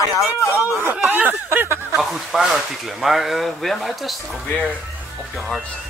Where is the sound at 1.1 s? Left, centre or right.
Right.